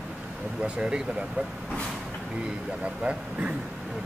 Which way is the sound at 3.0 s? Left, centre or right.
Right.